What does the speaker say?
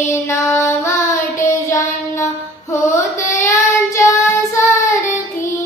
ना वाट ज्यांना होत यांच्या सारखी.